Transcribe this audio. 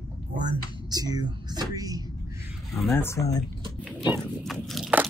1, 2, 3 on that side.